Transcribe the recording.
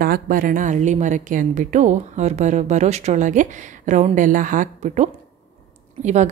ಹಾಕಿ ಬರೋಣ ಅರಳಿ ಮರಕ್ಕೆ ಅಂದ್ಬಿಟ್ಟು ಅವ್ರು ಬರೋಷ್ಟರೊಳಗೆ ರೌಂಡೆಲ್ಲ ಹಾಕ್ಬಿಟ್ಟು ಇವಾಗ.